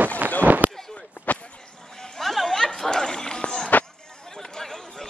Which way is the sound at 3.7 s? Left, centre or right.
Left.